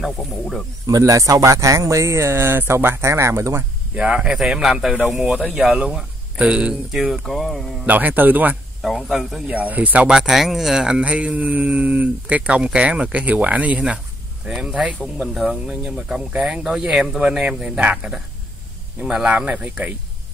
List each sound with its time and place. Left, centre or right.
0.0 s speech: centre
0.8 s speech: right
3.9 s speech: centre
7.8 s a man's voice: right
8.8 s speech: centre
9.5 s a man's voice: centre
10.0 s speech: centre